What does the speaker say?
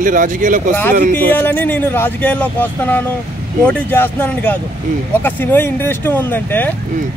రాజకీయాల్లోకి రాజకీయాలని నేను రాజకీయాల్లోకి వస్తున్నాను, పోటీ చేస్తున్నానని కాదు. ఒక సినిమా ఇండస్ట్రీ ఉందంటే.